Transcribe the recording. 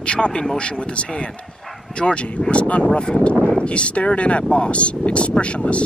Chopping motion with his hand. Georgie was unruffled. He stared in at Boss, expressionless.